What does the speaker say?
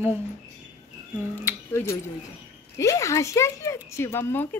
ওই যে ওই যে ওই যে, এই হাসি হাসি যাচ্ছে মাম্মাকে।